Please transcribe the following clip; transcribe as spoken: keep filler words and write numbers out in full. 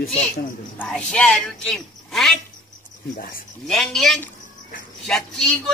भाषाहरू चाहिँ ल्याङ ल्याङ सकिएको।